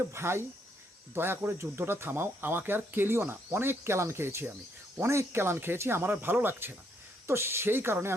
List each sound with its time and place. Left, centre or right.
0.0 s speech: right